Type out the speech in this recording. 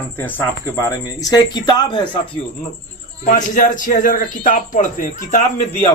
जानते हैं सांप के बारे में। इसका एक किताब है साथियों, 5000 6000 का किताब पढ़ते हैं, किताब में दिया।